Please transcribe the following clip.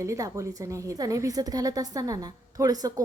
दाबोली चणे आहेत. चणे भिजत घालत असताना ना थोडंसं.